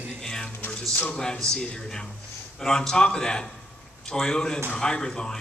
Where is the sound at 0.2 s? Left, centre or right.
Centre.